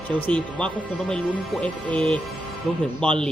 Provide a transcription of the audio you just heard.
เชลซีผมว่าก็คงต้องไปลุ้นพวก FA รวมถึงบอล